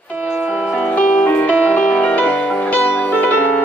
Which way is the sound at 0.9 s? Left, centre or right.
Left.